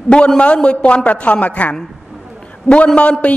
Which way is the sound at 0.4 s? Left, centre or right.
Left.